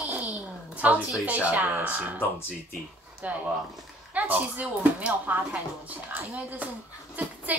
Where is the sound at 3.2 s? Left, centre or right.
Centre.